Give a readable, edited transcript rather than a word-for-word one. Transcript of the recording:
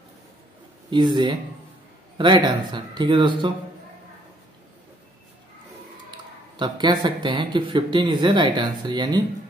Is a right answer. ठीक है दोस्तों, तो आप कह सकते हैं कि 15 is a right answer, यानी।